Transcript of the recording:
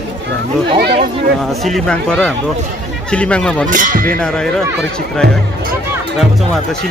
र हाम्रो सिलिमाङपा र हाम्रो सिलिमाङमा भनौँ न रेना राई र परीक्षित राई है। र अब चाहिँ उहाँहरूको।